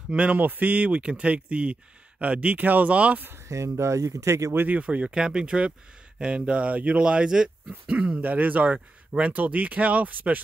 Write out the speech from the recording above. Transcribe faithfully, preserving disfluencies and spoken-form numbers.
Minimal fee. We can take the uh, decals off, and uh, you can take it with you for your camping trip and uh, utilize it. That is our rental decal, especially.